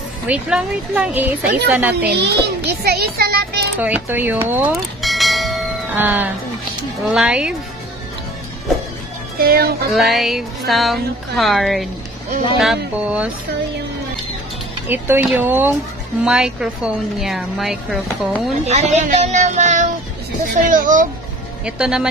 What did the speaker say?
Wait lang, wait lang. Iisa-isa natin. Isa-isa natin. So, ito yung live sound card. Tapos, ito yung microphone niya. Microphone. At ito namang sa loob. Ito naman.